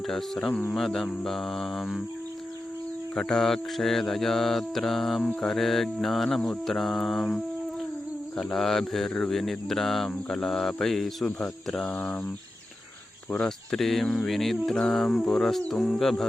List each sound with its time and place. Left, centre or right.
0.1 s speech: centre
0.7 s mantra: centre
3.2 s mantra: centre
11.3 s speech: centre
13.4 s mantra: centre